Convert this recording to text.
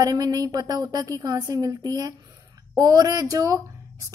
बारे में नहीं पता होता कि कहाँ से मिलती है। और जो।